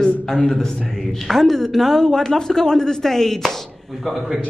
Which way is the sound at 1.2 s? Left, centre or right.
Centre.